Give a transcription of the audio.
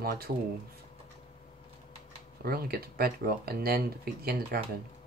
My tools. I really get to bedrock and then defeat the Ender Dragon.